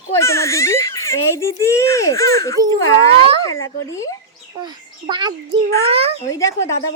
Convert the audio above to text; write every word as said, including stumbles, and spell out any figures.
কই তোমার দিদি? এই দিদি, একটু আয়, খেলা করি। বাদ দিব। ওই দেখো দাদা।